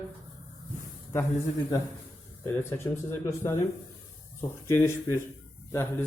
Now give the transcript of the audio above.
Dəhlizi bir də belə çəkim sizə göstərim. Çox geniş bir dəhliz.